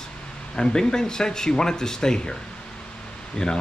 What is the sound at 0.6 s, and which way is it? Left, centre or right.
Speech, left.